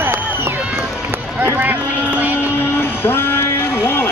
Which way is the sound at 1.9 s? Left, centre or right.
Right.